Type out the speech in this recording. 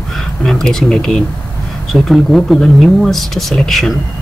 and I'm placing again. So it will go to the newest selection.